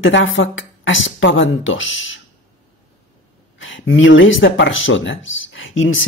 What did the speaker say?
Tràfec espaventós. Milers de persones.